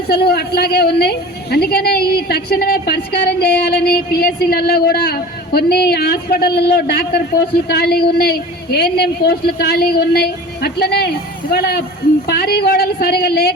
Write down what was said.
సమస్యలు అట్లాగే ఉన్నాయి. అందుకనే ఈ తక్షణమే పరిష్కారం చేయాలని పిఎస్సీలలో కూడా కొన్ని హాస్పిటల్లో డాక్టర్ పోస్టులు ఖాళీగా ఉన్నాయి, ఏఎన్ఎం పోస్టులు ఖాళీగా ఉన్నాయి. అట్లనే ఇవాళ పారీ గోడలు సరిగా లేక.